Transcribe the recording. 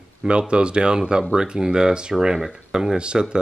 Melt those down without breaking the ceramic. I'm going to set the